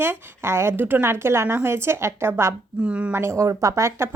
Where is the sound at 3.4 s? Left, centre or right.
Right.